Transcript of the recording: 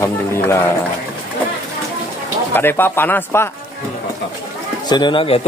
Alhamdulillah. Kade Pak, panas Pak. Seuneu ge.